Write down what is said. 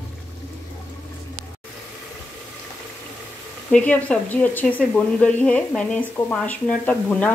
देखिए अब सब्जी अच्छे से भुन गई है। मैंने इसको 5 मिनट तक भुना।